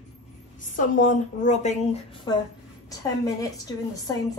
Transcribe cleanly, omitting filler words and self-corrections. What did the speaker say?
Someone rubbing for 10 minutes doing the same thing.